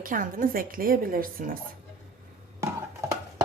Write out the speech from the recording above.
Kendiniz ekleyebilirsiniz.